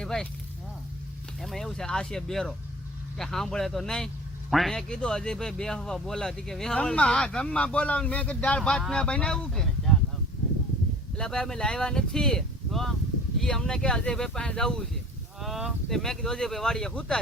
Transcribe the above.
ભાઈ, એમાં એવું છે, આ છે બેરો કે સાંભળે તો નહીં. મેં કીધું અજયભાઈ બેહવા બોલાવતી કે વેહવા. જમવા, હા, જમવા બોલાવ. મેં કીધું દાળ ભાત ને બનાવ્યું કે. એટલે ભાઈ, અમે લાવ્યા નથી. ઈ અમને કે અજયભાઈ પાસે જવું છે, તે મેં કીધું અજયભાઈ વાડીએ હુતા.